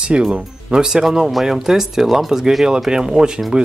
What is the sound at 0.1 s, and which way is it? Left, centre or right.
Speech, right.